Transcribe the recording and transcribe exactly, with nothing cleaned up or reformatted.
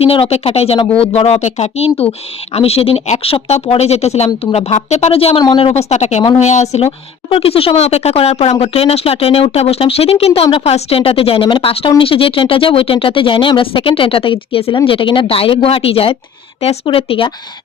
দিনের অপেক্ষাটাই যেন বহুত বড় অপেক্ষা। কিন্তু আমি সেদিন এক সপ্তাহ পরে যেতেছিলাম, তোমরা ভাবতে পারো যে আমার মনের অবস্থাটা কেমন হয়ে আসছিল। তারপর কিছু সময় অপেক্ষা করার পর আমাকে ট্রেন আসলো, ট্রেনে উঠে বসলাম। সেদিন কিন্তু আমরা ফার্স্ট ট্রেনটাতে যাইনি, মানে পাঁচটা উনিশে যে ট্রেনটা যায় ওই ট্রেনটাতে যাইনি, আমরা সেকেন্ড ট্রেনটাতে গিয়েছিলাম, যেটা কিনা ডাইরেক্ট গুয়াহাটি যায় তেজপুরের থেকে।